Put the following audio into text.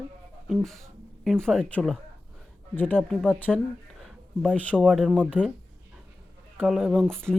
Infrared চুলা, যেটা আপনি পাচ্ছেন 2200 ওয়াটের মধ্যে, কালো এবং।